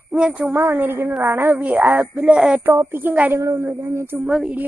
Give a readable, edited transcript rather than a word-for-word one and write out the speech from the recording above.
ഞാൻ ചുമ്മാ വന്നിരിക്കുന്നതാണ്. ഇതിൽ ടോപ്പിക്കും കാര്യങ്ങളും ഒന്നുമില്ല. ഞാൻ ചുമ്മാ വീഡിയോ.